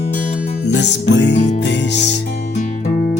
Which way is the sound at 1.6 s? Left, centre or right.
Left.